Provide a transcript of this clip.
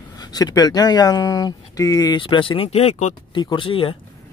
Seat beltnya yang di sebelah sini dia ikut di kursi ya.